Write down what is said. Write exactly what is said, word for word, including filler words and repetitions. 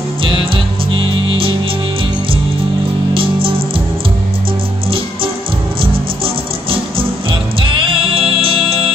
Janji.